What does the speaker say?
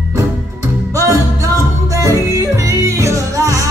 But don't they realize?